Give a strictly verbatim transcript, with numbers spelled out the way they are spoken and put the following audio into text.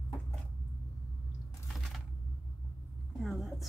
Now that's